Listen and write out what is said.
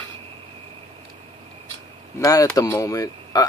Not at the moment.